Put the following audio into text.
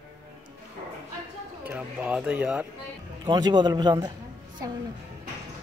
क्या बात है यार। कौन सी बोतल पसंद है? 7।